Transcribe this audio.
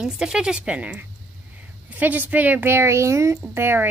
The fidget spinner. The fidget spinner bearing.